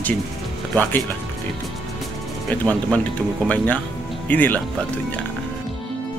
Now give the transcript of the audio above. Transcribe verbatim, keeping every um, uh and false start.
Cincin, batu akik lah seperti itu. Oke teman-teman, ditunggu komennya. Inilah batunya.